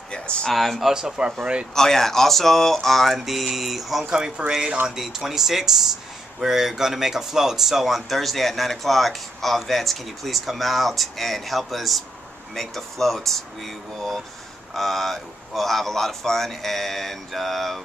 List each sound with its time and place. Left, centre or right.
0.1 s a sound: centre
0.5 s speech: centre
1.8 s speech: centre